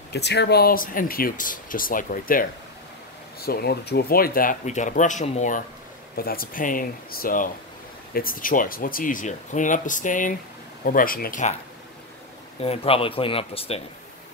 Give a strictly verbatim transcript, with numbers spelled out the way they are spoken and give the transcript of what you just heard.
Gets hairballs and pukes, just like right there. So in order to avoid that, we gotta brush them more, but that's a pain, so it's the choice. What's easier, cleaning up the stain or brushing the cat? And probably cleaning up the stain.